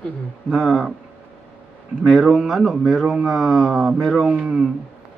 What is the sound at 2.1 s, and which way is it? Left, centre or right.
Speech, centre.